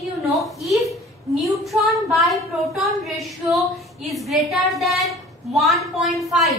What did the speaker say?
You know, if neutron by proton ratio is greater than 1.5.